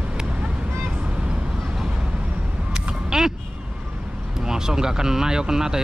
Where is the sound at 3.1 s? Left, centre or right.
Centre.